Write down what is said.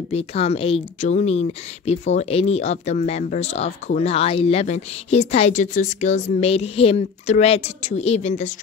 Become a Jonin before any of the members of Konoha 11. His taijutsu skills made him threat to even the